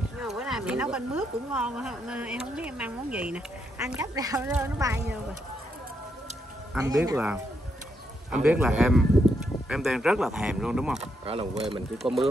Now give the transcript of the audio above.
Nhưng mà bữa nay mẹ nấu canh mướp cũng ngon quá, em không biết em ăn món gì nè. Anh gắp rau nó bay vô rồi. Anh biết là em đang rất là thèm luôn đúng không? Ở lòng quê mình chỉ có mướp.